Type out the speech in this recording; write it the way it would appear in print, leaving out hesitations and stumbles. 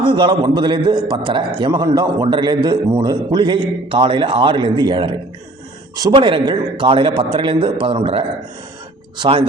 காலம் 9லேருந்து 10:30, யமகண்டம் 1:30லேருந்து 3, குளிகை காலையில் 6லேருந்து 7:30. சுப நேரங்கள் காலையில் 10:30லேருந்து 11:30, சாயந்தரம்.